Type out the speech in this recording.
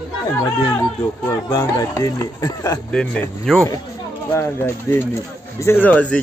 Mbadde ndudde okuwa bbanga ddene. Ddene nnyo. Bbanga ddene. Biseeza wazze.